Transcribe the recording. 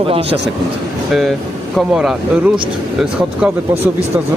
20 sekund. Komora, ruszt schodkowy posuwisto.